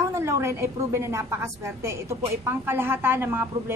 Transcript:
Ng laurel ay proven na napakaswerte. Ito po ay pangkalahatan ng mga problema.